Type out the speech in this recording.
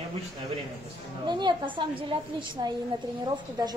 Необычное время для соревнований. Да нет, на самом деле отлично, и на тренировку даже.